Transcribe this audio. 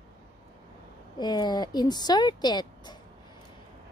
Insert it.